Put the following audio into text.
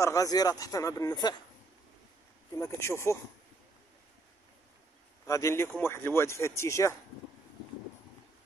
غزيرة تحتنا بالنفع كما كتشوفوا. غادي لكم واحد الواد في هذا الاتجاه.